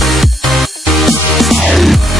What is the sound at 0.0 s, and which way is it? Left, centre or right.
Music, centre.